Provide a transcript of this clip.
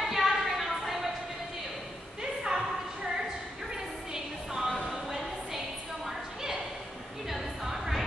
Gathering, I'll tell you what you're going to do. This half of the church, you're going to sing the song, When the Saints Go Marching In. You know the song, right?